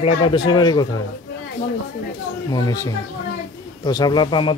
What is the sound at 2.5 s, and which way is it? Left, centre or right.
Speech, centre.